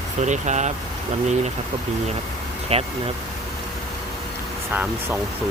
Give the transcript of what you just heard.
สวัสดีครับ วันนี้นะครับก็มีนะครับแคทนะครับ320